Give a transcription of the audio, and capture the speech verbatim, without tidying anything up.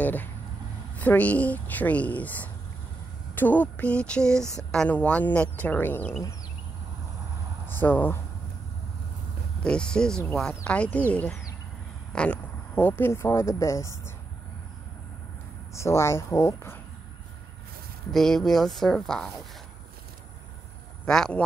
Three trees, two peaches and one nectarine. So this is what I did, and hoping for the best. So I hope they will survive. That one.